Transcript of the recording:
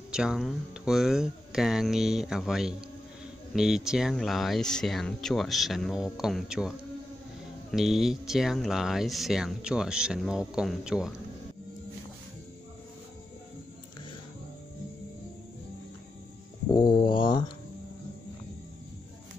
ចង់ធ្វើការងារអ្វី？你将来想做什么工作？你将来想做什么工作？我。